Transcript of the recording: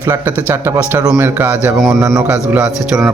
ফ্ল্যাটটাতে 4টা 5টা রুমের কাজ এবং অন্যান্য কাজগুলো আছে। চলুন।